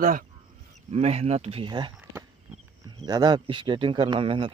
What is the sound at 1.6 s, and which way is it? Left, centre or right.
Speech, right.